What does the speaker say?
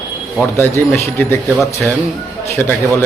পর্দায় যে মেশিনটি দেখতে পাচ্ছেন সেটাকে বলে।